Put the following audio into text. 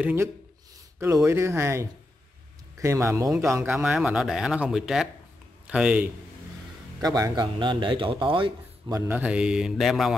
Thứ nhất. Cái lưu ý thứ hai, khi mà muốn cho con cá mái mà nó đẻ nó không bị stress thì các bạn cần nên để chỗ tối. Mình thì đem ra ngoài.